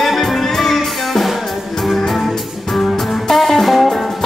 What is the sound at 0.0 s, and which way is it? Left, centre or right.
Music, centre.